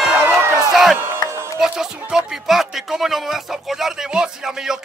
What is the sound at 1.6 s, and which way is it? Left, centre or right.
Speech, centre.